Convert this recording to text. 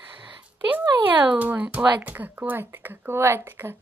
Ты моя вот как, вот как, вот как.